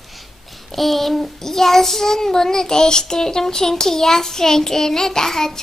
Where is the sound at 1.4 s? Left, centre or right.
Centre.